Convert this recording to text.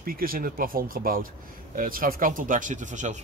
Speakers in het plafond gebouwd. Het schuifkanteldak zit er vanzelfsprekend.